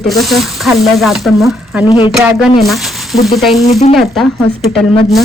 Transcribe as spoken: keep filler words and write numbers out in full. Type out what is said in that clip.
ते कसं खाल्लं जातं मग. आणि हे ड्रॅगन आहे ना, गुड्डीताईंनी दिले आता हॉस्पिटलमधनं.